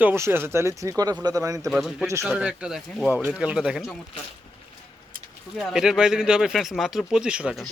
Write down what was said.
তো অবশ্যই আছে, চাইলে থ্রি কোয়ার্টার ফুলাতা বানিয়ে নিতে পারবেন 2500 টাকা। একটা দেখেন। ওয়াও, রেড কালারটা দেখেন। চমৎকার, খুবই আরাম। এটার প্রাইস কিন্তু হবে ফ্রেন্ডস মাত্র 2500 টাকা।